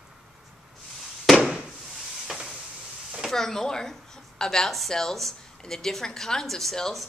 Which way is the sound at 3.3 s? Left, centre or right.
Centre.